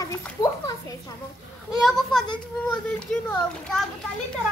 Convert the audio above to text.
Fazer isso por vocês, tá bom? E eu vou fazer isso por vocês de novo, que a água tá literalmente.